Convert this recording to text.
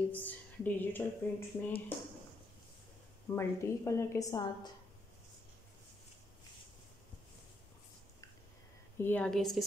Digital print में multi colour के साथ। ये आगे इसके।